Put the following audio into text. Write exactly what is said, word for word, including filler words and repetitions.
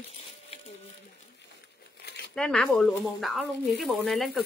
Lên mã bộ lụa màu đỏ luôn, những cái bộ này lên cực.